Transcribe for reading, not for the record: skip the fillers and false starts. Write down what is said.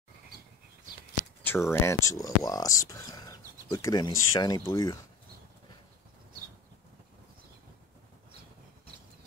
Tarantula wasp. Look at him, he's shiny blue.